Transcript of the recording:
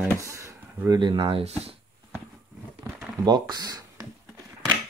Nice, really nice box.